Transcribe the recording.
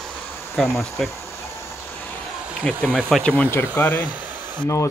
Cam asta e. Uite, mai facem o încercare.